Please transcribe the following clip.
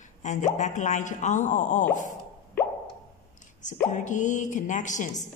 And the backlight on or off. Security connections.